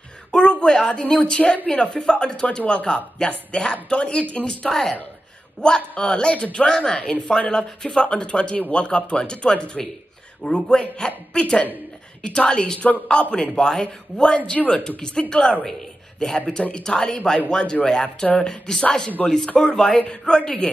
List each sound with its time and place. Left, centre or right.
0.3 s a woman's voice: left
4.6 s speech: centre
5.6 s speech: centre
6.6 s speech: centre
16.7 s speech: centre